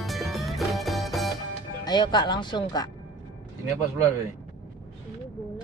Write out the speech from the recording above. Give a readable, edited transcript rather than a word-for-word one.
Ayo Kak, langsung Kak. Ini apa sebelah ini? Sini boleh.